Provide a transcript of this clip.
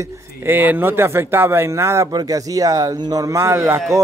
No te afectaba en nada porque hacía normal las cosas.